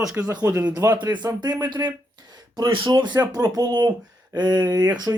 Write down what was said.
Трошки заходили 2-3 см, пройшовся, прополов, якщо